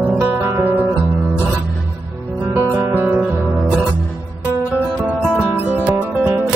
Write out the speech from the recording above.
(no speech)